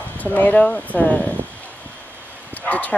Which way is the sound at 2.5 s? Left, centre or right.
Centre.